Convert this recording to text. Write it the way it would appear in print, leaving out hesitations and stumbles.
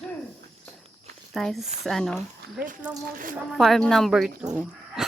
Tayo sa ano, farm number 2.